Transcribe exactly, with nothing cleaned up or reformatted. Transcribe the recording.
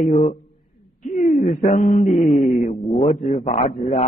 有俱生的我执法执啊。